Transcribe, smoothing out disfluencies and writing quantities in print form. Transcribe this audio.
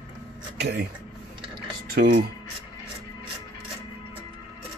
Okay, it's two.